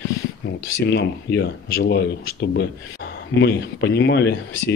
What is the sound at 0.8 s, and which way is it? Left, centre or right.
Speech, left.